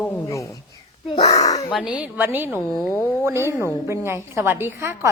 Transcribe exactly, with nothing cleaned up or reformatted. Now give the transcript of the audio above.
งอยู่ วันนี้วันนี้หนูนี้หนูเป็นไง สวัสดีค่ะก่อน.